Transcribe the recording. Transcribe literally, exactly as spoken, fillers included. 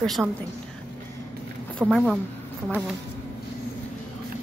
For something. For my room. For my room.